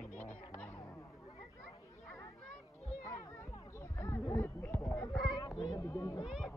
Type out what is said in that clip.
Left, run off.